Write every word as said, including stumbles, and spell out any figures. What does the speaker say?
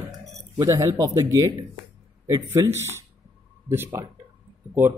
With the help of the gate, it fills this part, the core.